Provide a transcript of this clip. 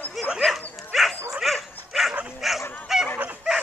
Yeah, that was a close.